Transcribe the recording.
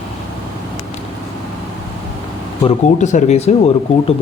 ஒரு கூட்டு சர்வீஸு, ஒரு கூட்டு.